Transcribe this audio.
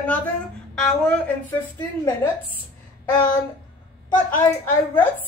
Another hour and 15 minutes, but I read.